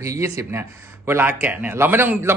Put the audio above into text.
20 เนี่ย เวลาแกะเนี่ยเราไม่ต้อง